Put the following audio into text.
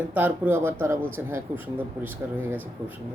তারপরে আবার তারা বলছেন হ্যাঁ খুব সুন্দর পরিষ্কার হয়ে গেছে, খুব সুন্দর।